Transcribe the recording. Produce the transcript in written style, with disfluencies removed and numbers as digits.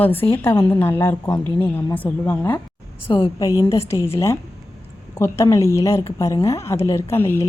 அது சேர்த்தா வந்து நல்லாயிருக்கும் அப்படின்னு எங்கள் அம்மா சொல்லுவாங்க. ஸோ இப்போ இந்த ஸ்டேஜில் கொத்தமல்லி இலை இருக்குது பாருங்கள், அதில் இருக்க அந்த.